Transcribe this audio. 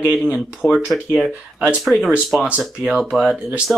Navigating in portrait here, it's pretty good responsive feel, but there's still